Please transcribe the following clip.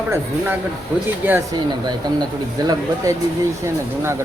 આપણે જુનાગઢ પહોંચી ગયા છીએ ને ભાઈ, તમને થોડી ઝલક બતાવી દીધી છે ને જુનાગઢ.